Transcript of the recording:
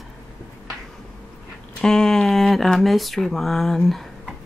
And a mystery one.